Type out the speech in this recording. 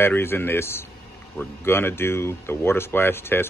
Batteries in this. We're gonna do the water splash test.